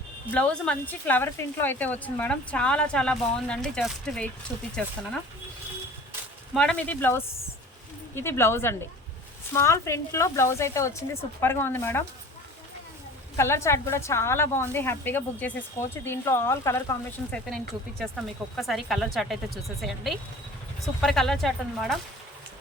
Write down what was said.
Blouse మంచి flower ప్రింట్లో అయితే వచ్చింది మేడం. చాలా చాలా బాగుందండి. Just wait చూపించేస్తున్నాను madam. ఇది బ్లౌజ్ అండి. స్మాల్ ప్రింట్లో బ్లౌజ్ అయితే వచ్చింది. సూపర్గా ఉంది madam. Colour chart కూడా చాలా బాగుంది. హ్యాపీగా బుక్ చేసేసుకోవచ్చు. దీంట్లో all colour combinations అయితే నేను చూపించేస్తాను మీకు. ఒక్కసారి కలర్ చార్ట్ అయితే చూసేసేయండి. Super colour chart ఉంది మేడం.